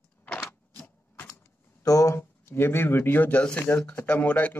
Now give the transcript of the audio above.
तो ये भी वीडियो जल्द से जल्द ख़त्म हो रहा है।